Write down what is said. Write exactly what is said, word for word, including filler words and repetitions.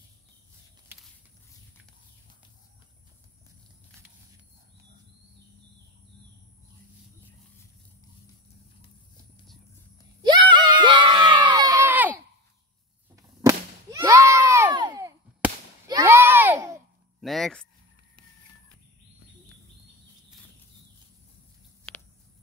Next.